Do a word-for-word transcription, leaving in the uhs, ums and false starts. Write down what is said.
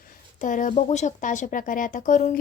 तर बघू शकता, अशा प्रकारे आता करून.